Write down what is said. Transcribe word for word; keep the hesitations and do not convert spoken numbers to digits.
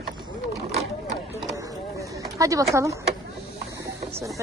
Hadi bakalım.